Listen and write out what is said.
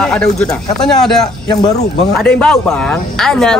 Ada wujudnya. Katanya ada yang baru, Bang. Ada yang bau, Bang. Ana.